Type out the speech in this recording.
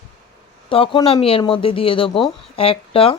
তখন আমি এর মধ্যে দিয়ে দেবো একটা।